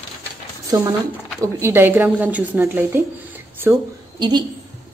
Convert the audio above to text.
so మనం ఈ diagram కానీ చూసినట్లయితే, సో ఇది